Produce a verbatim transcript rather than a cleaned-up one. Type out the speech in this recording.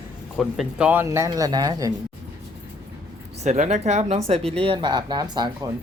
ขนเป็นก้อนแน่นแล้วนะอย่างนี้ เสร็จแล้วนะครับ น้องไซบีเรียนมาอาบน้ำสางขน。